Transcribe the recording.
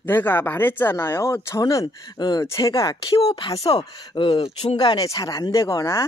내가 말했잖아요. 저는 제가 키워봐서 중간에 잘 안 되거나.